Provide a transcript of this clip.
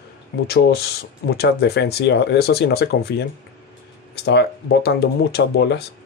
Muchas defensivas. Eso sí, no se confíen. Está botando muchas bolas.